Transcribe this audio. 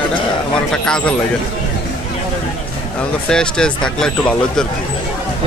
এটা আমার একটা কাজের লাগে, আমার তো ফ্রেশ ট্রেশ থাকলে একটু ভালো হতো আর কি।